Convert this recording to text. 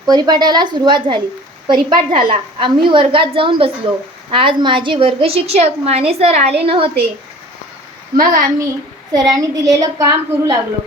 परिपाठाला सुरुवात झाली. परिपाठ झाला. आम्ही वर्गात जाऊन बसलो. आज माझे वर्गशिक्षक माने सर आले नव्हते. मग आम्ही सरांनी दिलेलं काम करू लागलो.